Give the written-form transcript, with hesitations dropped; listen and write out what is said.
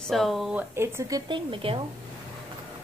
So it's a good thing, Miguel.